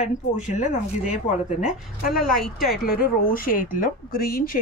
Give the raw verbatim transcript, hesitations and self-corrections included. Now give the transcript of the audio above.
Front പോർഷനിൽ നമുക്ക് ഇതേപോലെ തന്നെ നല്ല ലൈറ്റ് ആയിട്ടുള്ള ഒരു റോസ് ഷെയ്ഡിലും ഗ്രീൻ.